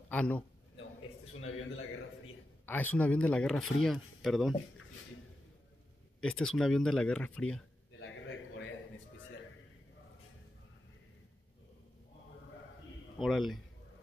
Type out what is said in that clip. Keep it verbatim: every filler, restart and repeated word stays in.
Ah, no. No, este es un avión de la Guerra Fría. Ah, es un avión de la Guerra Fría, perdón. Sí, sí. Este es un avión de la Guerra Fría. De la Guerra de Corea en especial. Órale.